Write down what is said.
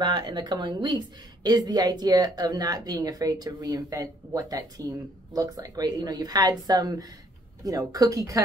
About in the coming weeks is the idea of not being afraid to reinvent what that team looks like, right? You know, you've had some, cookie cutter.